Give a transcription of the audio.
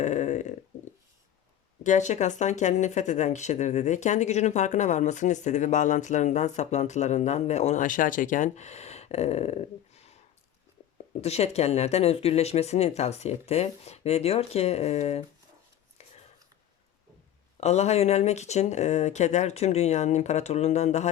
Gerçek aslan kendini fetheden kişidir dedi. Kendi gücünün farkına varmasını istedi ve bağlantılarından, saplantılarından ve onu aşağı çeken dış etkenlerden özgürleşmesini tavsiye etti. Ve diyor ki Allah'a yönelmek için keder tüm dünyanın imparatorluğundan daha